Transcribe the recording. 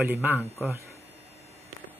Li mankon.